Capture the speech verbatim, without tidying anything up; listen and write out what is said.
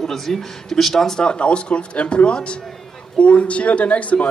Oder sie die Bestandsdatenauskunft empört. Und hier der nächste Beitrag.